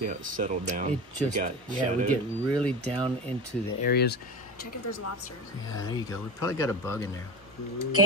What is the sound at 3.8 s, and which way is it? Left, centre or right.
Speech, left.